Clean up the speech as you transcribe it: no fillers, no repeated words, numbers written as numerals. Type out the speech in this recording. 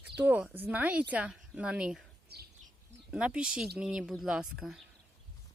Хто знається на них, напишіть мені, будь ласка.